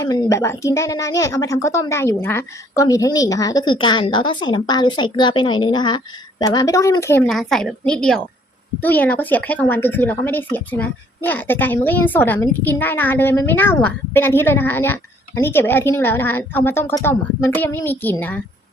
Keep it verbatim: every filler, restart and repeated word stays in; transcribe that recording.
มันแบบว่ากินได้นานๆเนี่ยเอามาทำข้าวต้มได้อยู่นะคะ ก็มีเทคนิคนะคะ ก็คือการเราต้องใส่น้ำปลาหรือใส่เกลือไปหน่อยนึงนะคะ แบบว่าไม่ต้องให้มันเค็มนะ ใส่แบบนิดเดียว ตู้เย็นเราก็เสียบแค่กลางวันกลางคืนเราก็ไม่ได้เสียบใช่ไหมเนี่ยแต่ไก่มันก็ยังสดอ่ะมันกินได้นานเลยมันไม่เน่าอ่ะเป็นอาทิตย์เลยนะคะอันเนี้ยอันนี้เก็บไว้อาทิตย์นึงแล้วนะคะ เอามาต้มข้าวต้มอ่ะมันก็ยังไม่มีกลิ่นนะ